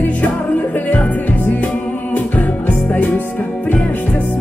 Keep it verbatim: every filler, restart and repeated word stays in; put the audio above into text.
Черных лет и зим остаюсь, как прежде.